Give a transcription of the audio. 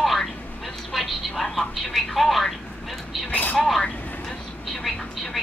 Move switch to unlock to record. Move to record. Move to.